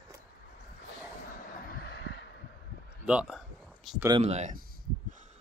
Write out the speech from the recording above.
Da, spremna je.